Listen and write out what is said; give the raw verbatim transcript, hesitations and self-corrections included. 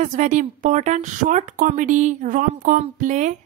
Is very important short comedy rom-com play.